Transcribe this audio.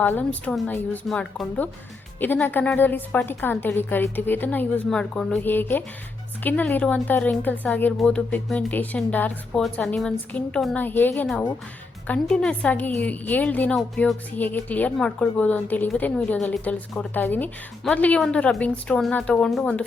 Alam ಸ್ಟೋನ್ನ use ಮಾಡಿಕೊಂಡು, ಇದನ್ನು ಕನ್ನಡದಲ್ಲಿ ಸ್ಫಟಿಕ ಅಂತೇಳಿ ಕರಿತೀವಿ. ಇದನ್ನು ಯೂಸ್ ಮಾಡಿಕೊಂಡು ಹೇಗೆ ಸ್ಕಿನ್ನಲ್ಲಿರುವಂಥ ರಿಂಕಲ್ಸ್ ಆಗಿರ್ಬೋದು, pigmentation, dark spots, uneven skin ಟೋನ್ನ ಹೇಗೆ ನಾವು ಕಂಟಿನ್ಯೂಸ್ ಆಗಿ 7 ದಿನ ಉಪಯೋಗಿಸಿ ಹೇಗೆ ಕ್ಲಿಯರ್ ಮಾಡ್ಕೊಳ್ಬೋದು ಅಂತೇಳಿ ಇವತ್ತಿನ ವಿಡಿಯೋದಲ್ಲಿ ತಿಳಿಸ್ಕೊಡ್ತಾ ಇದ್ದೀನಿ. ಮೊದಲಿಗೆ ಒಂದು ರಬ್ಬಿಂಗ್ ಸ್ಟೋನ್ನ ತೊಗೊಂಡು ಒಂದು